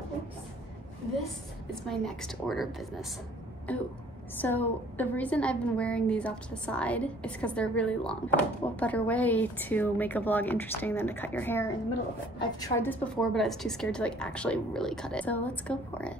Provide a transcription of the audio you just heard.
Oops. This is my next order of business. Oh, so the reason I've been wearing these off to the side is because they're really long. What better way to make a vlog interesting than to cut your hair in the middle of it? I've tried this before, but I was too scared to like actually really cut it. So let's go for it.